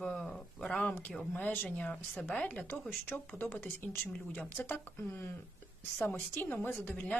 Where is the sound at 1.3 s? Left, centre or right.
Left.